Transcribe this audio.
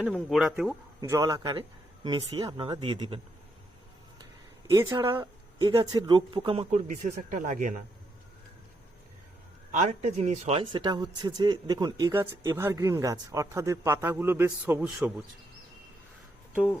এবং গোড়াতেও জল আকারে মিশিয়ে আপনারা দিয়ে দিবেন। এছাড়া এ গাছের রোগ পোকামাকড় বিশেষ একটা লাগে না। আর একটা জিনিস হয়, সেটা হচ্ছে যে দেখুন, এ গাছ এভারগ্রিন গাছ, অর্থাৎ এর পাতাগুলো বেশ সবুজ সবুজ। তো